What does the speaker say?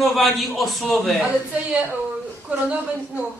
Koronovaní oslové. Але це є короновані, ну,